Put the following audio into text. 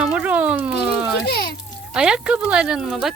Hamur olmuş. Ayakkabıların mı? Bak.